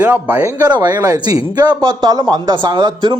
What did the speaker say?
பயங்கர வைரல் ஆயிடுச்சு. எங்கே பார்த்தாலும் அந்த சாங் தான் திரும்ப.